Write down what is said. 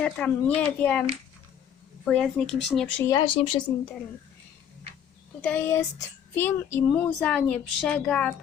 Ja tam nie wiem, bo ja z nikim się nie przyjaźnię przez internet. Tutaj jest film i muza, nie przegap.